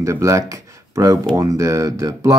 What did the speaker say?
The black probe on the plug.